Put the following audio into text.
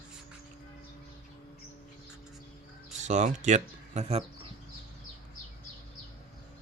27นะครับ